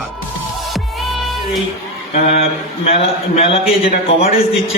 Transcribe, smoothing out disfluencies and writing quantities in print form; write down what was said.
এই মেলাকে যেটা কভারেজ দিচ্ছে।